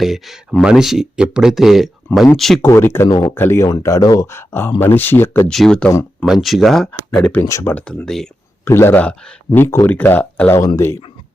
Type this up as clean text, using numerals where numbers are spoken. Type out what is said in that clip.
మనిషి ఎప్పుడైతే మంచి కోరికను కలిగి ఉంటాడో ఆ మనిషి యొక్క జీవితం మంచిగా నడిపించబడుతుంది. ప్రియులారా, నీ కోరిక ఎలా ఉంది?